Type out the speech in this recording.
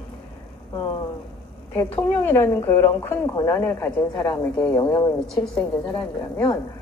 대통령이라는 그런 큰 권한을 가진 사람에게 영향을 미칠 수 있는 사람이라면.